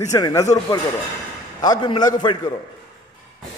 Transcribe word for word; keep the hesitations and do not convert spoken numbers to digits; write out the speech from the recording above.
नीचे नहीं, नजर ऊपर करो, आंख में मिला के फाइट करो।